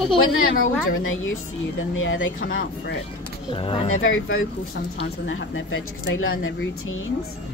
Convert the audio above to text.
When they're older and they're used to you, then yeah, they come out for it. And they're very vocal sometimes when they're having their veg because they learn their routines.